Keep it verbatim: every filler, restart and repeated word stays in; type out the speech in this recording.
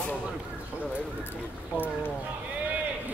だから L で ディーエイチ。ああ。